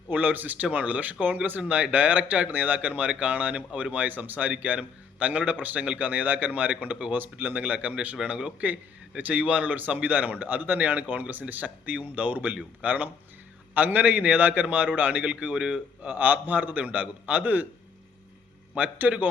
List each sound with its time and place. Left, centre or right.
0.1 s speech: right
1.6 s speech: right
4.7 s speech: right
7.1 s speech: right
8.3 s a man's voice: right
8.6 s speech: right
15.3 s speech: right
16.0 s speech: right
18.8 s speech: right